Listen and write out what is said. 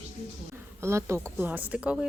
Лоток пластиковий.